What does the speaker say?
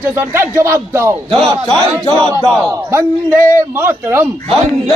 সরকার জবাব দাও, জবাব চাই, জবাব দাও। বন্দে মাতরম। বন্দে।